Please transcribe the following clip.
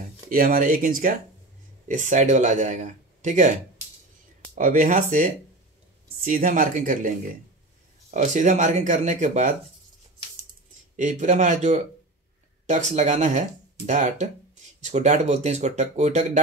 ये हमारे 1 इंच का इस साइड वाला आ जाएगा, ठीक है। अब यहाँ से सीधा मार्किंग कर लेंगे और सीधा मार्किंग करने के बाद ये पूरा हमारा जो टक्स लगाना है डाट, इसको डाट बोलते हैं, इसको टक, कोई टक।